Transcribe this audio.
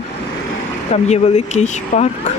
Там є великий парк.